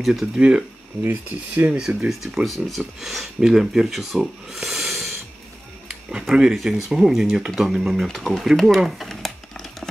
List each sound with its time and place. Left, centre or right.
0.0 s speech: centre
0.4 s speech: centre
1.0 s speech: right
2.0 s speech: centre
8.6 s a sound: centre